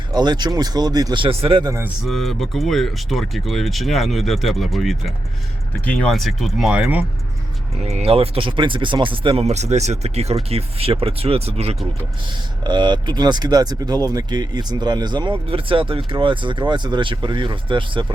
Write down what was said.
Але чомусь холодить лише зсередини, з бокової шторки, коли я відчиняю, ну, йде тепле повітря. Такий нюансик тут маємо. Але в то, що в принципі сама система в Мерседесі таких років ще працює, це дуже круто. Тут у нас кидаються підголовники і центральний замок, дверцята відкривається, закривається. До речі, перевірив, теж все.